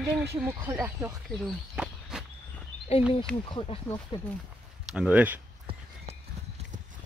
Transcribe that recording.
Eén dingetje moet ik gewoon echt nog een keer doen. Eén dingetje moet ik gewoon echt nog een keer doen. En dat is?